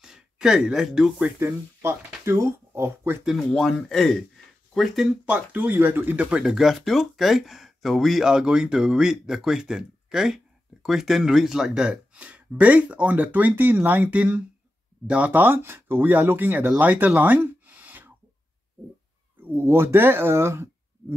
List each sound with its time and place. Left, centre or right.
0.0 s speech: centre
1.4 s speech: right
3.4 s speech: centre
5.3 s speech: right
6.4 s speech: centre; by 15.4 s right
15.4 s speech: right
19.4 s speech: right